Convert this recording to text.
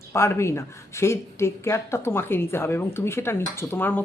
পারবেই না। সেই টেক কেয়ারটা তোমাকে নিতে হবে এবং তুমি সেটা নিচ্ছ তোমার মতো।